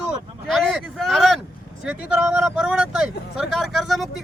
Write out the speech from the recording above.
आणि कारण शेती तर आम्हाला परवडत नाही. सरकार कर्जमुक्ती.